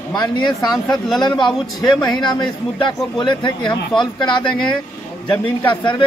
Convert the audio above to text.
माननीय सांसद ललन बाबू 6 महीना में इस मुद्दा को बोले थे कि हम सॉल्व करा देंगे, जमीन का सर्वे।